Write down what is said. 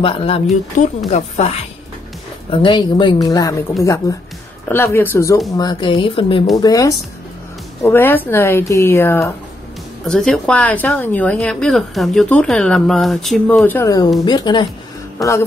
Bạn làm YouTube gặp phải và ngay cái mình làm mình cũng bị gặp rồi. Đó là việc sử dụng mà cái phần mềm OBS. OBS này thì giới thiệu qua chắc là nhiều anh em biết rồi, làm YouTube hay là làm streamer chắc đều biết cái này. Nó là cái